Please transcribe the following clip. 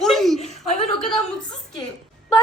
Hayvan o kadar mutsuz ki.